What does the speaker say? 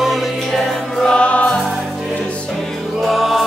Holy and righteous you are.